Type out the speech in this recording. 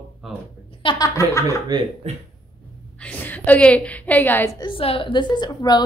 Oh. Wait. Okay, hey guys, so this is Ro.